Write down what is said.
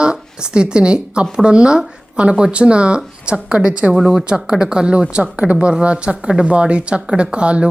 స్థితిని, అప్పుడున్న మనకు వచ్చిన చక్కటి చెవులు, చక్కటి కళ్ళు, చక్కటి బుర్ర, చక్కటి బాడీ, చక్కటి కాళ్ళు.